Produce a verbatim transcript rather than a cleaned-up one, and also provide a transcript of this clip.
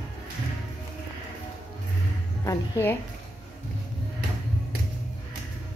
And here.